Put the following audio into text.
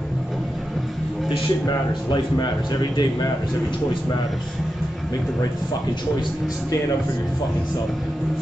This shit matters. Life matters. Every day matters. Every choice matters. Make the right fucking choice. Stand up for your fucking self.